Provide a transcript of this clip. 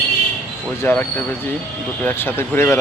ওই যে আর একটা বেজি, দুটো একসাথে ঘুরে বেড়াচ্ছে।